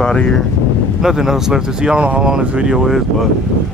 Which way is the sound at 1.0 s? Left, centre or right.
Centre.